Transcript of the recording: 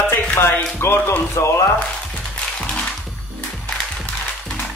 Take my gorgonzola.